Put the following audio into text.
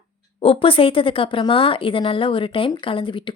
உப்பு சேர்த்ததுக்கு அப்புறமா இதை நல்லா ஒரு டைம் கலந்து விட்டு.